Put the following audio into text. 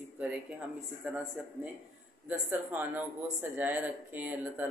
करे कि हम इसी तरह से अपने दस्तरखानों को सजाए रखें। अल्लाह ताला।